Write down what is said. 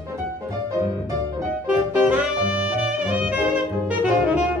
(no speech)